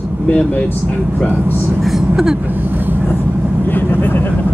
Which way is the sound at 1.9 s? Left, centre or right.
Centre.